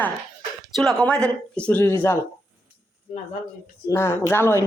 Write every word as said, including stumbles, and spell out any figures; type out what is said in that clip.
চুলা কমাই দেন, খিচুড়ির জাল। না, জাল। না, জাল হয়।